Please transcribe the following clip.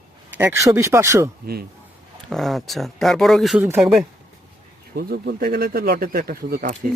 120,500। হুম। আচ্ছা, তারপরেও কি সুযোগ থাকবে? সুযোগ বলতে গেলে তো লটে তো একটা সুযোগ আছে।